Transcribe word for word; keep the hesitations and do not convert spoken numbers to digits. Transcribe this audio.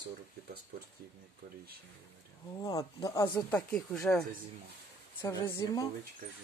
сорок, типа спортивний коричневий варіант. Ладно, а з таких вже Це зима. Це вже Верхня зима? Поличка.